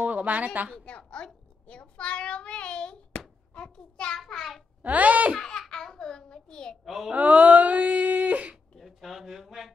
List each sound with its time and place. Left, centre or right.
0.0 s a sound: right
0.7 s a child's voice: centre
4.8 s speech: right
5.4 s a sound: centre
6.8 s a child's voice: centre
7.1 s speech: right
8.7 s speech: centre